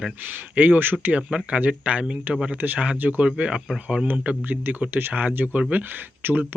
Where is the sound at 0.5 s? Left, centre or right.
Right.